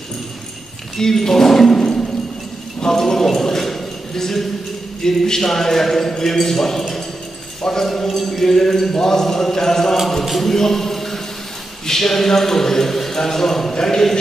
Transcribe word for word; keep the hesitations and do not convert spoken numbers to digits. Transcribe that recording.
İyi bir top katılım oldu. Bizim yetmiş tane yakın üyemiz var. Fakat bu üyelerin bazıları Terzihan'da durmuyor. İşlerinden dolayı Terzihan'ı terk etmiş.